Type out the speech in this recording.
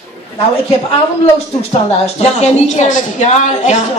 Nou, ik heb ademloos toestaan luisteren. ik ken niet Ja, goed eerlijk. Ja, echt.